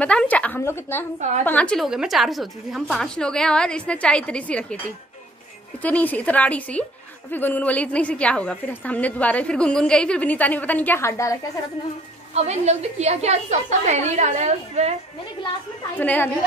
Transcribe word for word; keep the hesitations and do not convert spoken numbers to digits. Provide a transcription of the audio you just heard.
मतलब हम हम लोग कितना है, हम पांच लोग हैं, मैं चार सोच रही थी, हम पांच लोग हैं और इसने चाय इतनी सी रखी थी, इतनी सी, इतराड़ी सी। और फिर गुनगुन बोली इतनी सी क्या होगा, फिर हमने दोबारा फिर गुनगुन गई, फिर विनीता ने पता नहीं क्या हाथ डाला, क्या करा तुमने? अब इन लोग ने किया क्या, सब सब मैंने ही डाला है उसमें, मैंने गिलास में तूने।